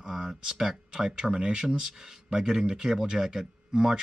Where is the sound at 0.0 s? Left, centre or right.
Centre.